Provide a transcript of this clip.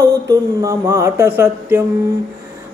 అవుతున్న మాట సత్యం.